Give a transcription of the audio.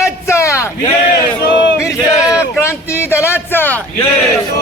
बिरसा क्रांती दलाचा.